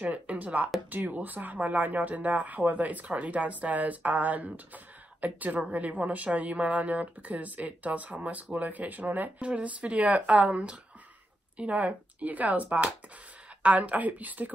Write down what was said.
Into that. I do also have my lanyard in there, however it's currently downstairs and I didn't really want to show you my lanyard because it does have my school location on it. Enjoy this video and, you know, your girl's back, and I hope you stick